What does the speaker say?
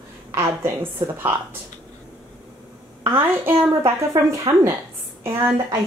Add things to the pot. I am Rebecca from ChemKnits, and I